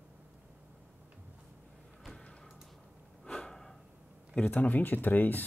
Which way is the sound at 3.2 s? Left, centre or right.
Centre.